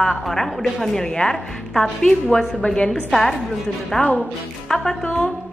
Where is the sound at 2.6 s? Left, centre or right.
Left.